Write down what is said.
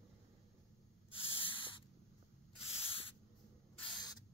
(no speech)